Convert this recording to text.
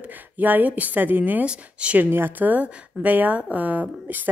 Yayıb istədiyiniz şirniyyatı və ya